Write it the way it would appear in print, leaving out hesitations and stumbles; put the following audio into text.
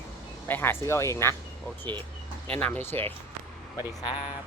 ไปหาซื้อเอาเองนะ โอเค แนะนำเฉยๆสวัสดีครับ